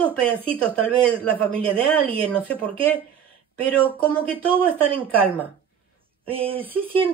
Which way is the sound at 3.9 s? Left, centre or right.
Centre.